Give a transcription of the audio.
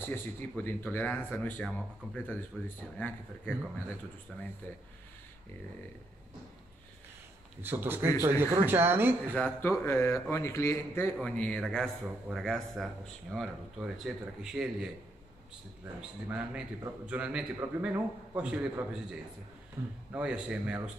Qualsiasi tipo di intolleranza noi siamo a completa disposizione, anche perché, come ha detto giustamente il sottoscritto Elio Crociani. Esatto, ogni cliente, ogni ragazzo o ragazza o signora, dottore, eccetera, che sceglie settimanalmente, giornalmente il proprio menù, può scegliere le proprie esigenze. Noi assieme allo